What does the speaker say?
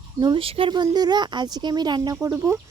নমস্কার বন্ধুরা, আজকে আমি রান্না করব।